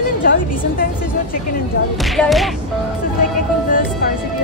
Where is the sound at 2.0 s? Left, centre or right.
Centre.